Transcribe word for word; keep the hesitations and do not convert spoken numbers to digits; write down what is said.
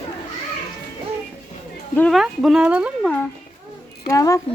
Dur bak, bunu alalım mı? Gel bak.